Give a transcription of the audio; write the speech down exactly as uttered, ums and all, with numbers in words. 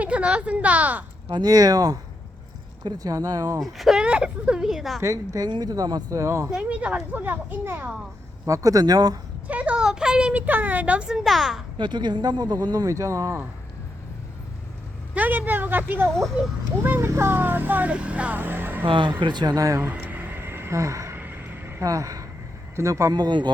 미터 남았습니다. 아니에요. 그렇지 않아요. 그랬습니다. 백, 백 미터 남았어요. 백 미터 같은 소리하고 있네요. 맞거든요. 최소 팔백 미터는 넘습니다. 야, 저기 횡단보도 건너면 있잖아. 저기 대보가 지금 오십, 오백 미터 떨어져 있다. 아, 그렇지 않아요. 아, 아, 저녁 밥 먹은 거.